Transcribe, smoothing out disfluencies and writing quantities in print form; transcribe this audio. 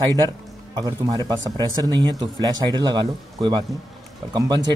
हाइडर, अगर तुम्हारे पास सप्रेसर नहीं है तो फ्लैश हाइडर लगा लो, कोई बात नहीं, पर कंपनसेट।